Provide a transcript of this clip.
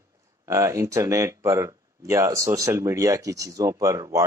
Internet पर या social media की चीज़ों पर।